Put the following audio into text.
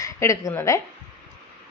എടുക്കുന്നത്.